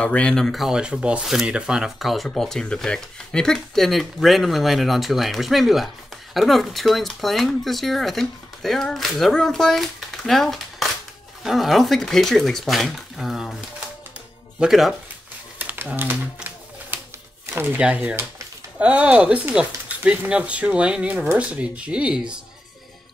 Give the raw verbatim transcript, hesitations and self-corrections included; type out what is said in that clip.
Random college football spinny to find a college football team to pick. And he picked, and it randomly landed on Tulane, which made me laugh. I don't know if Tulane's playing this year. I think they are. Is everyone playing now? I don't know. I don't think the Patriot League's playing. Um, look it up. Um, what we got here? Oh, this is a, speaking of Tulane University. Jeez.